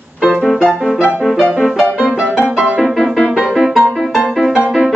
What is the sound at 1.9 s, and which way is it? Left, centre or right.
Music, centre.